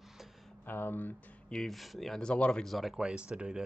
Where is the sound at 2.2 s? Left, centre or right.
Centre.